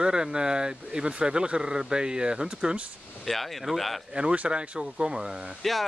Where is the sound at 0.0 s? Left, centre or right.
Right.